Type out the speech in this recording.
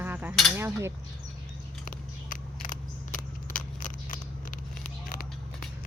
นะคะก็หาแนวเฮ็ด